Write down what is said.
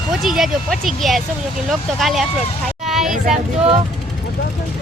પહોંચી જાજો, પહોંચી ગયા છો. જો કે લોક તો કાલે અપલોડ થાય. ગાઈસ, આમ જો.